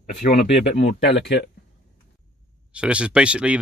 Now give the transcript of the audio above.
If you want to be a bit more delicate. So this is basically